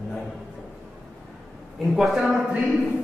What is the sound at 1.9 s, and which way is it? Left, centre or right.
Speech, centre.